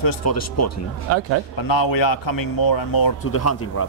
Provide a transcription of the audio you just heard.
First for the sporting. Okay. But now we are coming more and more to the hunting rifle.